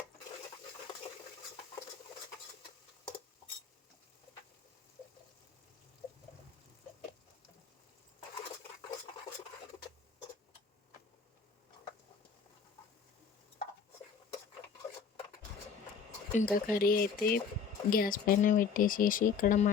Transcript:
ఇంకా కర్రీ అయితే గ్యాస్ పైన పెట్టేసేసి ఇక్కడ.